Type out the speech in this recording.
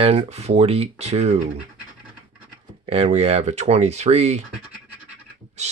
And 42. And we have a 23,